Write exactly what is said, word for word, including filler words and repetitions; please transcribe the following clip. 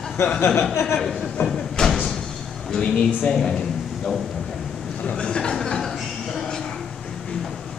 I got this really neat thing I can, nope, okay.